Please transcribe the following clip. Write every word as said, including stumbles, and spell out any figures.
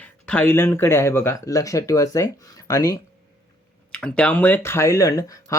थायलंडकडे आहे बघा, लक्षात ठेवायचं आहे. आणि त्यामुळे थायलंड हा.